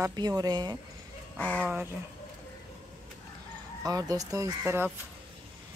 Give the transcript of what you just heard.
भी हो रहे हैं। और दोस्तों इस तरफ।